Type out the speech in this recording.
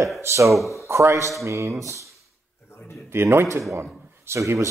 So Christ means Anointed. The anointed one. So he was